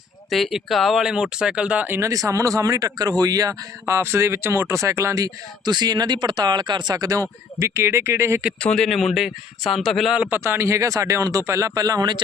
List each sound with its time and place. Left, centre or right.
0.3 s speech: centre
2.0 s speech: right
3.8 s speech: right
5.6 s speech: right
8.6 s speech: centre
8.9 s a man's voice: centre
10.1 s speech: centre
10.3 s speech: right